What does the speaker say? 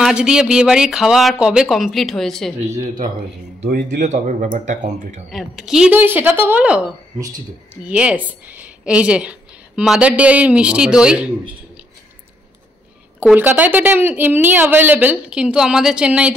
মাছ দিয়ে বিয়েবাড়ির খাওয়া আর কবে কমপ্লিট হয়েছে? এই যে এটা হয়েছে, দই দিলে তবে ব্যাপারটা কমপ্লিট হবে। কি দই সেটা তো বলো। মিষ্টি দই। ইয়েস, এই যে মাদার ডেয়ারির মিষ্টি দই। কলকাতায় তো এটা এমনি অ্যাভেলেবেল, কিন্তু আমাদের চেন্নাইতে।